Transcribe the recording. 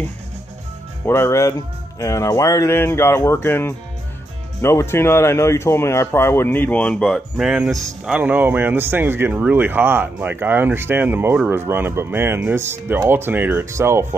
What I read, and I wired it in, got it working. Novatune, I know you told me I probably wouldn't need one, but man, this, I don't know, man, this thing was getting really hot. Like, I understand the motor was running, but man, this, the alternator itself,